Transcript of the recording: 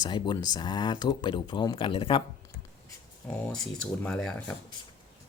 สายบุญสาธุไปดูพร้อมกันเลยนะครับ อ๋อ40มาแล้วนะครับ